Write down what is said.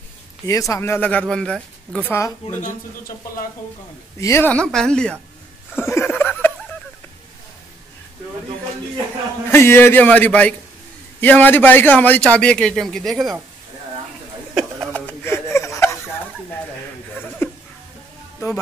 ये सामने वाला घर बन रहा है, गुफा मंजिल। कूड़ेदान से जो चप्पल लाया था वो कहाँ गया? ये था ना, पहन लिया। ये रही हमारी बाइक, ये हमारी बाइक है, हमारी चाबी है KTM की, देख रहे हो आप। तो।